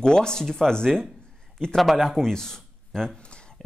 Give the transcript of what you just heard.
Goste de fazer e trabalhar com isso, né?